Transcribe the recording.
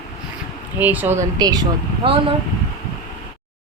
हे शोध आणि ते शोध. हो ना.